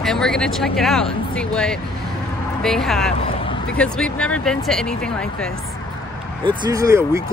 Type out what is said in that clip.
And we're gonna check it out and see what they have because we've never been to anything like this. It's usually a weekly.